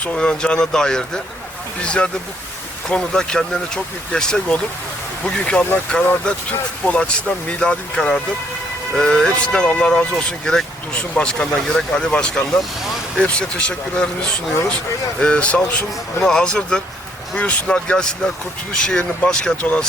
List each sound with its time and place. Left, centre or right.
0.0 s speech: centre